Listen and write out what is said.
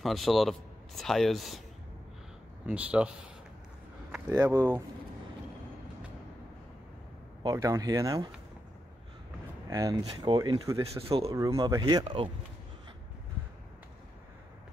That's a lot of tires and stuff. But yeah, we'll walk down here now and go into this little room over here. Oh.